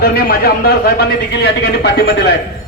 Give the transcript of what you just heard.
आदरणीय माझ्या आमदार साहेबांनी देखील या ठिकाणी पाठिंबा दिलाय.